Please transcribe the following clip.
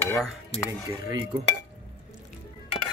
Miren qué rico.